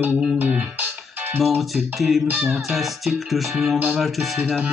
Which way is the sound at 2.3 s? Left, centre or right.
Right.